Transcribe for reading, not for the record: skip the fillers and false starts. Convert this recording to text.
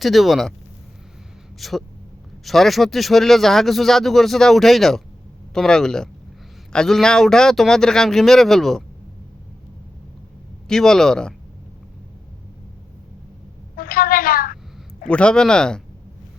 দেবো না। সরস্বতী শরীরে যাহা কিছু জাদু করেছে তা উঠাই নাও তোমরা গুলো। আর যদি না উঠাও তোমাদেরকে আমি কি মেরে ফেলবো? কি বলো ওরা? উঠাবে না। উঠাবে না?